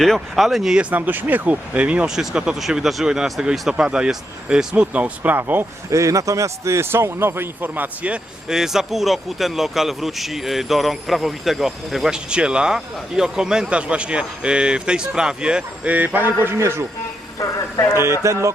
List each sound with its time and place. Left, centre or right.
0.0 s a man's voice: centre
0.8 s speech: right
2.0 s speech: centre
3.8 s speech: centre
5.9 s a man's voice: right; by 12.1 s centre
12.1 s speech: centre; by 16.8 s right
17.4 s speech: left
17.9 s speech: right